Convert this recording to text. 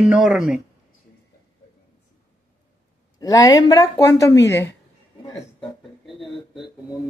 Enorme. La hembra, ¿cuánto mide? Está pequeña, debe tener como